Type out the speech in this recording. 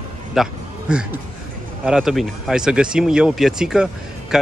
Da. Arată bine. Hai să găsim, e o piețică.